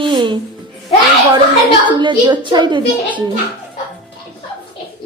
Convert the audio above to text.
এই বড় মেয়ে চুলের জোর ছাইড়ে দিচ্ছে।